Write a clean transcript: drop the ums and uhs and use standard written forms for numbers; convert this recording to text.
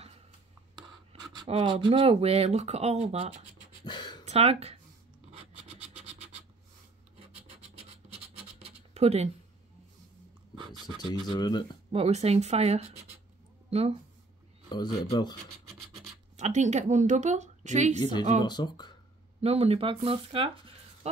Oh, no way. Look at all that. Tag. Pudding. It's a teaser, isn't it? What we're saying, fire? No? Oh, is it a bill? I didn't get one double. Tree. You did, you got a sock. No money bag, no scarf.